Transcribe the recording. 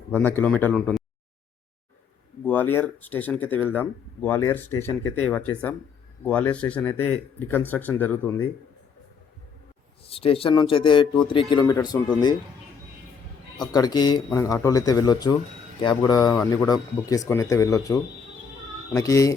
100 కిలోమీటర్లు ఉంటుంది. గ్వాలియర్ స్టేషన్కి అయితే వెళ్దాం. గ్వాలియర్ స్టేషన్కి అయితే వచ్చేసాం. గ్వాలియర్ స్టేషన్ అయితే రికన్స్ట్రక్షన్ జరుగుతుంది. స్టేషన్ నుంచి అయితే 2-3 కిలోమీటర్స్ ఉంటుంది. అక్కడికి మనం ఆటోలు అయితే వెళ్ళొచ్చు. క్యాబ్ కూడా అన్నీ కూడా బుక్ చేసుకొని అయితే వెళ్ళొచ్చు. మనకి.